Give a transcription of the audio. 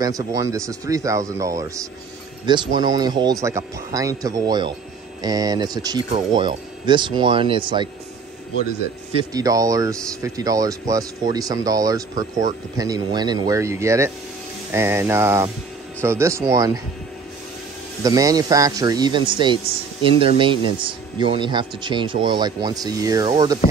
Expensive one. This is $3,000. This one only holds like a pint of oil, and it's a cheaper oil. This one, it's like, what is it, $50, $50 plus, 40 some dollars per quart, depending when and where you get it. And so this one, the manufacturer even states in their maintenance, you only have to change oil like once a year, or depending.